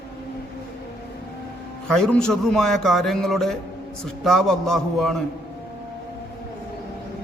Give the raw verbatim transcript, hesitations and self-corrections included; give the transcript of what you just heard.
ഖൈറും ഷർറുമായ കാര്യങ്ങളുടെ സൃഷ്ടാവ് അള്ളാഹുവാണ്.